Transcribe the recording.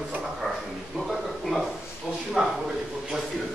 Окрашенными. Но так как у нас толщина вот этих вот пластинок